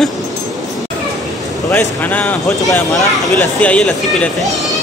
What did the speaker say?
तो गाइस खाना हो चुका है हमारा, अभी लस्सी आई है, लस्सी पी लेते हैं।